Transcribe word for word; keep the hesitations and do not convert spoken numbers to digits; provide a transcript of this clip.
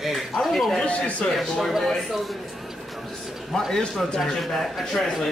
I don't know what she said. Boy, boy. My ears start to hurt. Got your back. I translate.